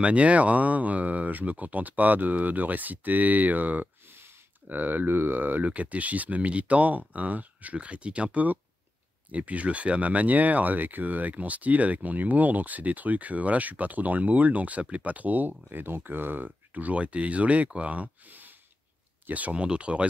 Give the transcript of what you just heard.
Manière, hein, je me contente pas de réciter le catéchisme militant, hein, je le critique un peu, et puis je le fais à ma manière, avec mon style, avec mon humour, donc c'est des trucs, voilà, je suis pas trop dans le moule, donc ça plaît pas trop, et donc j'ai toujours été isolé, quoi, hein. Il y a sûrement d'autres raisons.